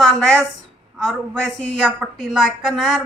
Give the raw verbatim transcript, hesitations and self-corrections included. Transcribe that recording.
Less और वैसी या पट्टी लाग कर।